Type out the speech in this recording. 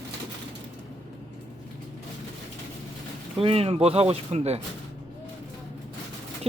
도윤이는 뭐 사고 싶은데?